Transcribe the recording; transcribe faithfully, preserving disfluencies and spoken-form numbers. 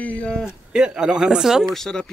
Uh, it. I don't have my solar set up.